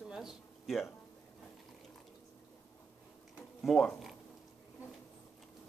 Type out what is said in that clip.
Too much? Yeah. More.